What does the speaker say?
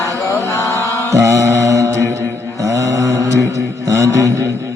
ကုန်လော။ သာဓု သာဓု သာဓု။